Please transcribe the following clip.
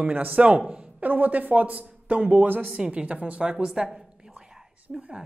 Iluminação, eu não vou ter fotos tão boas assim, porque a gente tá falando de celular que custa R$ 1.000, R$ 1.000.